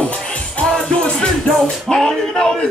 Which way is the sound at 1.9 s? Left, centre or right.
Centre.